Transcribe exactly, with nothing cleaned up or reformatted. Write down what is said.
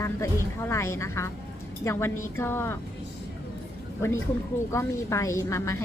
ดันตัวเองเท่าไหร่นะคะ อย่างวันนี้ก็ วันนี้คุณครูก็มีใบมามาให้